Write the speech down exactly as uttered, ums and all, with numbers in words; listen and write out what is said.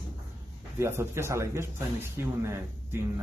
Διαρθρωτικές αλλαγές που θα ενισχύουν την